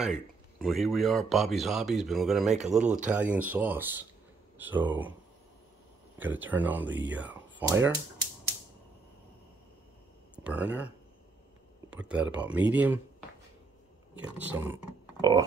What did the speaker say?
All right, well, here we are, Bobby's Hobbies, but we're going to make a little Italian sauce. So, got to turn on the fire burner. Put that about medium. Get some, oh,